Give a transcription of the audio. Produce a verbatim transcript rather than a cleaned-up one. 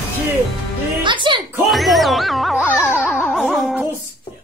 iki, bir. Açın. Combo. Toz.